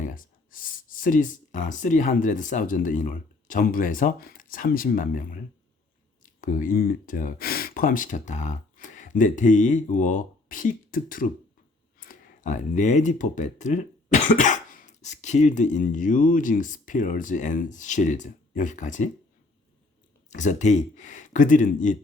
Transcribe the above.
300,000 in all. 전부해서 30만 명을 포함시켰다. 근데 they were picked troop, ready for battle, skilled in using spears and shields. 여기까지. 그래서 they, 그들은 이